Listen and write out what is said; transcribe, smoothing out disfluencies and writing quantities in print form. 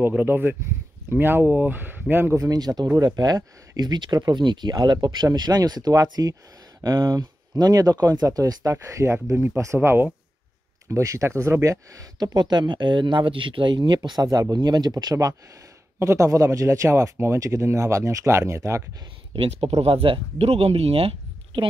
Ogrodowy. Miałem go wymienić na tą rurę P i wbić kroplowniki, ale po przemyśleniu sytuacji, no nie do końca to jest tak, jakby mi pasowało, bo jeśli tak to zrobię, to potem nawet jeśli tutaj nie posadzę albo nie będzie potrzeba, no to ta woda będzie leciała w momencie, kiedy nawadniam szklarnię, tak? Więc poprowadzę drugą linię, którą